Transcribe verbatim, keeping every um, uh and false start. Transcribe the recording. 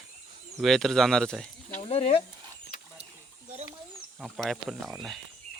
वेळ तर जाणारच आहे. लावलं रे. हा, पाय पण लावला आहे.